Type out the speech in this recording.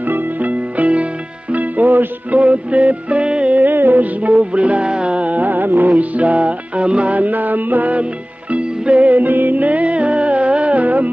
Ως πότε πες μου βλάμισα, αμάν αμάν δεν είναι.